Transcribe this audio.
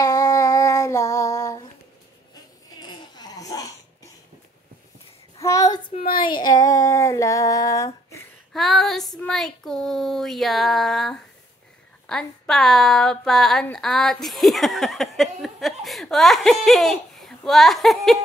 Ella? How's my Ella? How's my kuya? And papa and ate? Why? Why?